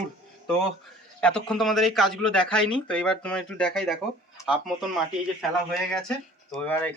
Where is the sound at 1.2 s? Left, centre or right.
Centre.